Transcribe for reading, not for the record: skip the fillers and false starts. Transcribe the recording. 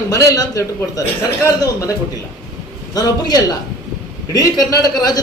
ಮನೆ ಇಲ್ಲ ಅಂತ ಲೆಟರ್ ಕೊಡ್ತಾರೆ. ಸರ್ಕಾರದ ಒಂದು ಮನೆ ಕೊಟ್ಟಿಲ್ಲ. ನಾನೊಬ್ಬನಿಗೆ ಅಲ್ಲ, ಇಡೀ ಕರ್ನಾಟಕ ರಾಜ್ಯ.